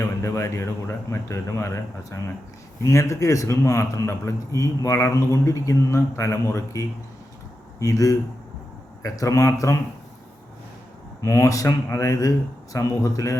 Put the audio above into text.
അവന്റെ ഭാര്യയുടെ കൂടെ മറ്റവരുടെ മാറുക, അങ്ങനെ ഇങ്ങനത്തെ കേസുകൾ മാത്രം ഉണ്ടാവും. അപ്പോൾ ഈ വളർന്നുകൊണ്ടിരിക്കുന്ന തലമുറയ്ക്ക് ഇത് എത്രമാത്രം മോശം, അതായത് സമൂഹത്തിൽ.